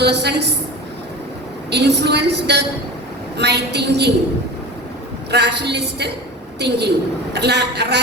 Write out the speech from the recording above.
Persons influenced my thinking, rationalist thinking.